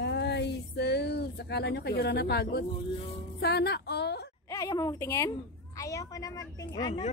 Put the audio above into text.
Ay, so, sakala nyo kayo lang napagod. Sana all. Eh, ayaw mo magtingin? Ayaw ko na magting ano.